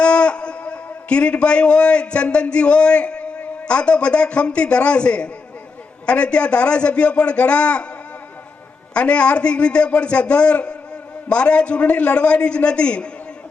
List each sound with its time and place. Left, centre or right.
0.0 s a man's voice: left
8.9 s a man's voice: left